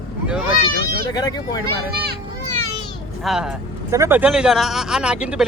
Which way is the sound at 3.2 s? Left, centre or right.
Centre.